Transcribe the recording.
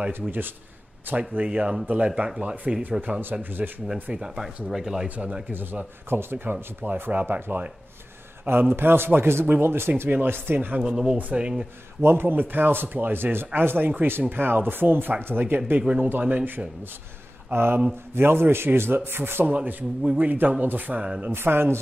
We just take the LED backlight, feed it through a current sense resistor, and then feed that back to the regulator, and that gives us a constant current supply for our backlight. The power supply, because we want this thing to be a nice thin hang on the wall thing. One problem with power supplies is as they increase in power, the form factor, they get bigger in all dimensions. The other issue is that for something like this, we really don't want a fan, and fans